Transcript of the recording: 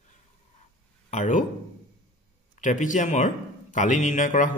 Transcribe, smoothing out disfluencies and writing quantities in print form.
আৰু ট্ৰেপিজিয়ামৰ কালি নিৰ্ণয় কৰা।